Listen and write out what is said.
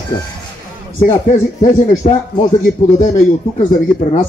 Сега тези неща може да ги подадем и от тук, за да не ги пренасяме.